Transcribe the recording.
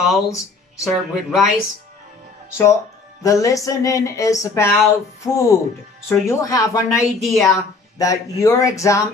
Served with rice. So the listening is about food. So you have an idea that your exam.